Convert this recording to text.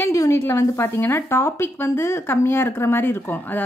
Second யூனிட்ல வந்து பார்த்தீங்கன்னா டாபிக் வந்து கம்மியாக இருக்கிற மாதிரி இருக்கும். அதாவது